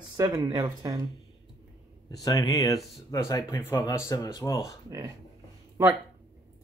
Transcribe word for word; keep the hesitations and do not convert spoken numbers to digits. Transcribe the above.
Seven out of ten. The same here. It's, that's eight point five. That's seven as well. Yeah. Like,